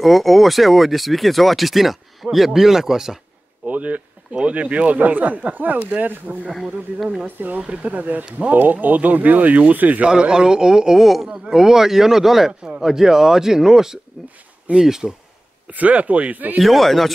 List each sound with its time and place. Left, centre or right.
0.0 s speech: centre
3.6 s a sound: right
4.5 s speech: right
6.5 s speech: centre
7.2 s speech: right
10.0 s a man's voice: centre
15.7 s speech: right
16.6 s speech: centre